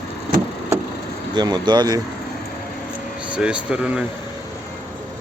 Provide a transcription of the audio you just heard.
Йдемо далі. З цієї сторони.